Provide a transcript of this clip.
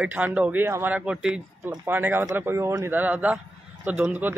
ठंड हो गई, हमारा कोटी पाने का मतलब कोई और नहीं था ज्यादा, तो धुंध को।